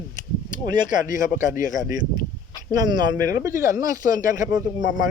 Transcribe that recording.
วันนี้อากาศดีครับอากาศดีอากาศดี นั่งนอนไปแล้วบรรยากาศน่าเซิงกันครับเรามา